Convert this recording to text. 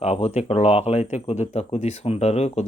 కాకపోతే ఇక్కడ లోకల్ అయితే కొద్దిగా తక్కువ తీసుకుంటారు. కొద్దిగా.